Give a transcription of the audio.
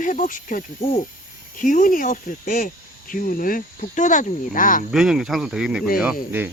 회복시켜주고 기운이 없을 때 기운을 북돋아줍니다. 면역력 향상 되겠네요. 네. 네.